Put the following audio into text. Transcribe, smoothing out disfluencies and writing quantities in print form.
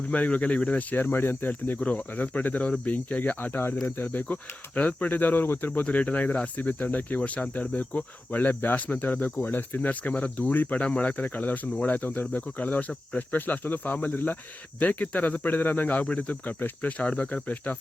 ಅಭಿಮಾನಿಗಳಿಗೆಲ್ಲ ಈ ವಿಡಿಯೋನ ಶೇರ್ ಮಾಡಿ ಅಂತ ಹೇಳ್ತೀನಿ ಗುರು. ರಜತ್ ಪಾಟೀದಾರ್ ಅವರು ಬೆಂಕಿಯಾಗಿ ಆಟ ಆಡಿದ್ರೆ ಅಂತ ಹೇಳಬೇಕು. ರಜತ್ ಪಾಟೀದಾರ್ ಅವರು ಗೊತ್ತಿರ್ಬೋದು, ರಿಟರ್ನ್ ಆಗಿದ್ದಾರೆ RCB ತಂಡಕ್ಕೆ ಈ ವರ್ಷ ಅಂತ ಹೇಳಬೇಕು. ಒಳ್ಳೆ ಬ್ಯಾಟ್ಸ್ಮನ್ ಅಂತ ಹೇಳಬೇಕು. ಒಳ್ಳೆ ಸ್ಪಿನ್ನರ್ಸ್ಗೆ ಮಾತ್ರ ಧೂಳಿ ಪಟ ಮಾಡಾಕ್ತಾರೆ. ಕಳೆದ ವರ್ಷ ನೋಡಾಯ್ತು ಅಂತ ಹೇಳಬೇಕು. ಕಳೆದ ವರ್ಷ ಫ್ರೆಶ್ ಫ್ರೆಶ್ ಅಷ್ಟೊಂದು ಫಾರ್ಮಲ್ಲಿ ಇರಲಿಲ್ಲ. ಬೇಕಿತ್ತ ರಜತ್ ಪಾಟೀದಾರ್ ಅನ್ನಂಗೆ ಆಗ್ಬಿಟ್ಟಿತ್ತು. Fresh fresh ಆಡ್ಬೇಕಾದ್ರೆ fresh.